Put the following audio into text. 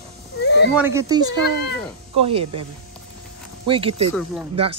You want to get these kind? Yeah. Go ahead, baby. We'll get that. Not.